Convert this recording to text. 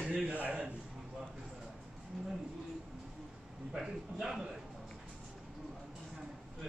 是原来的，你不要黑色的。那你就你把这个放下面来。放下面。对。